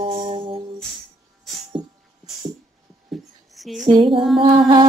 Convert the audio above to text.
Shiva.